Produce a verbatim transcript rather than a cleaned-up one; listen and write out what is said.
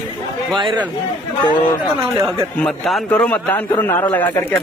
Viral. तो मतदान करो मतदान करो नारा लगा करके।